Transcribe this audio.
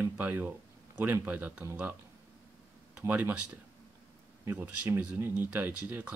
5連敗だったのが止まりまして、見事清水に2対1で勝